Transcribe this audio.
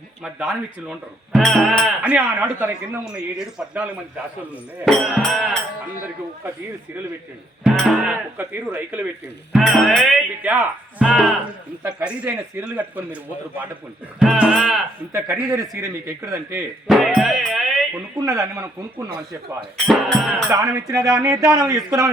మరి దానం ఇచ్చిన ఉంటారు అని ఆనాడు తన కింద ఉన్న 7 7 14 మంది దాసులు ఉండే అందరికి ఒక్క తీరు సిరలు పెట్టిండు, ఒక్క తీరు రైకలు పెట్టిండు. బిడ్డ, ఇంత ఖరీదైన చీరలు కట్టుకొని మీరు పోతారు బాట పొంటి, ఇంత ఖరీదైన చీర మీకు ఎక్కడదంటే కొనుక్కున్న దాన్ని మనం కొనుక్కున్నామని చెప్పాలి. దానం ఇచ్చిన దాన్ని దానం తీసుకున్నామని.